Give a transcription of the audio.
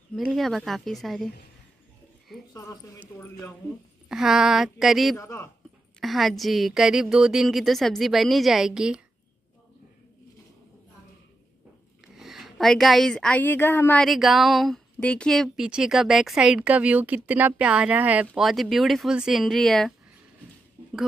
मिल गया बा काफ़ी सारे। खूब सारा सेमी तोड़ लिया हूँ। हाँ करीब, हाँ जी करीब 2 दिन की तो सब्जी बन ही जाएगी। और गाइस आइएगा हमारे गांव, देखिए पीछे का बैक साइड का व्यू कितना प्यारा है, बहुत ही ब्यूटीफुल सीनरी है।